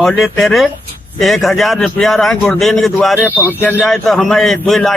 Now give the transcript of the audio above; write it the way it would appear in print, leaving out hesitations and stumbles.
मौली तेरे 1000 रुपया रहा गुरुदीन के द्वारे पहुँचन जाए तो हमें 2 लाख।